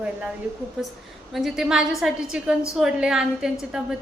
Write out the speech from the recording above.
व्हायला लागली खूपच. म्हणजे ते माझ्यासाठी चिकन सोडले आणि त्यांची तब्येत.